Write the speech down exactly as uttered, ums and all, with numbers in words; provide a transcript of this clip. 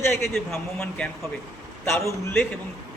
জায়গায় যে ভ্রাম্যমাণ ক্যাম্প হবে তারও উল্লেখ এবং।